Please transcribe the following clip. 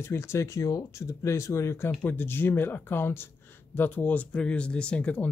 It will take you to the place where you can put the Gmail account that was previously synced on.